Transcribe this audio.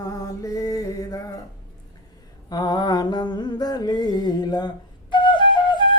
లేదా ఆనందలీల.